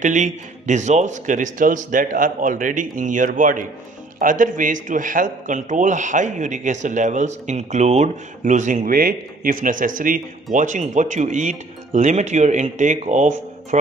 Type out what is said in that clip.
Dissolves crystals that are already in your body. Other ways to help control high uric acid levels include losing weight if necessary, watching what you eat, limit your intake of